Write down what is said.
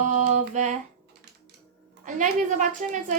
Ale najpierw zobaczymy, co